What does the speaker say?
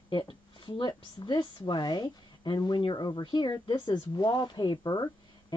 It flips this way, and when you're over here, this is wallpaper.